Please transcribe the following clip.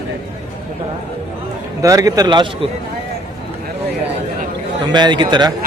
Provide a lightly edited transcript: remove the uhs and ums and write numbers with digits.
ఎంతవరకు ఇస్తారు లాస్ట్కు? 95కి ఇస్తారా?